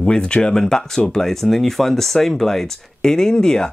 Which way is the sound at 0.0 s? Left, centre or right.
Left.